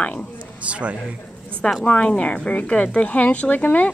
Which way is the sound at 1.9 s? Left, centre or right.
Left.